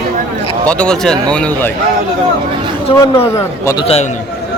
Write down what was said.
কত বলছেন মমিনুল ভাই? 54,000। কত চাই উনি?